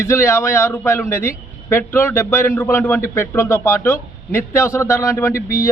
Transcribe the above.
Diesel 56 రూపాయలు ఉండేది, petrol 72 రూపాయలు అటువంటి పెట్రోల్తో పాటు నిత్యావసర ధరలు అటువంటి బియ్యం.